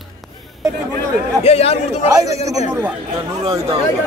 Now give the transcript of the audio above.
1300 ரூபா.